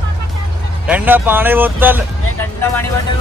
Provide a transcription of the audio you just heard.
ठंडा पानी बोतल, ठंडा पानी बोतल।